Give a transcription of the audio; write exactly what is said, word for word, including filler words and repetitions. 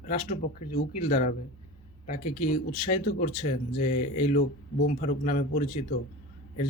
রাষ্ট্রপক্ষের যে উকিল দাঁড়াবে তাকে কি উৎসাহিত করছেন যে এই লোক বোম ফারুক নামে পরিচিত, এর?